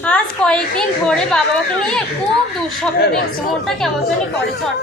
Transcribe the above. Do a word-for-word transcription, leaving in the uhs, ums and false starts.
আজ কয়েকদিন ধরে বাবা মাকে নিয়ে খুব দুঃস্বপ্ন দেখছি, মনটা কেমন জানি করে। ছট।